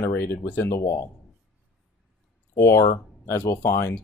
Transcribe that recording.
Generated within the wall, or, as we'll find,